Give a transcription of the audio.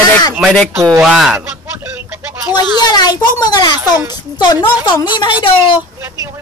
ไม่ได้กลัว กลัวเหี้ยอะไร พวกมึงอะแหละส่งโน่นส่งนี่มาให้ดู เมียพี่ก็ไม่